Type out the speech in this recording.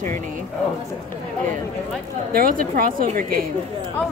Attorney. Yeah. There was a crossover game.